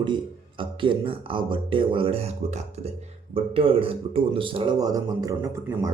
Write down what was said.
ಅಕ್ಕಿಯನ್ನು ಆ ಬಟ್ಟೆಯ ಒಳಗಡೆ ಹಾಕಬೇಕಾಗ್ತದೆ. ಬಟ್ಟೆ ಒಳಗಡೆ ಹಾಕಿಬಿಟ್ಟು ಒಂದು ಸರಳವಾದ ಮಂತ್ರವನ್ನು ಪಠಣೆ.